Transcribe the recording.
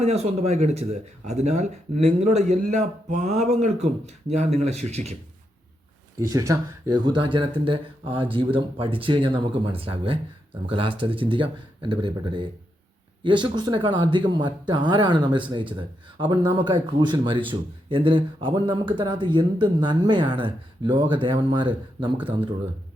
ഞാൻ സ്വന്തമായി ഗണിച്ചത്. അതിനാൽ നിങ്ങളുടെ എല്ലാ പാപങ്ങൾക്കും ഞാൻ നിങ്ങളെ ശിക്ഷിക്കും. ഈ ശിക്ഷ യഹൂദ ജനത്തിന്റെ ആ ജീവിതം പഠിച്ചു കഴിഞ്ഞാൽ നമുക്ക് മനസ്സിലാകുമേ. നമുക്ക് ലാസ്റ്റ് അത് ചിന്തിക്കാം. എന്റെ പ്രിയപ്പെട്ടവരെ, യേശുക്രിസ്തുവിനേക്കാൾ അധികം മറ്റാരാണ് നമ്മെ സ്നേഹിച്ചത്? അവൻ നമുക്കായി ക്രൂശിൽ മരിച്ചു. എന്തിന്? അവൻ നമുക്ക് തരാത്ത എന്ത് നന്മയാണ് ലോകദേവന്മാർ നമുക്ക് തന്നിട്ടുള്ളത്?